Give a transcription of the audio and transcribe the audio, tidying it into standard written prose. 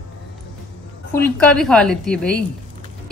फुल्का भी खा लेती है भाई।